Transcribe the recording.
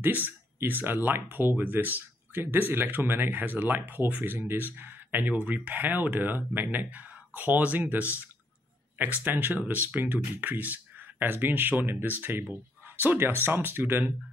This is a like pole with this. Okay, this electromagnet has a like pole facing this, and it will repel the magnet, causing this extension of the spring to decrease, as being shown in this table. So there are some students.